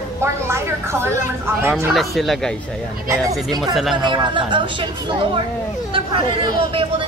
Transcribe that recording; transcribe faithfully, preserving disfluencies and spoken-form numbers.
Or lighter color than what's on their top. Harmless sila, guys. Ayan. Kaya pwede mo silang When they are on the hawakan. Ocean floor, the predator won't be able to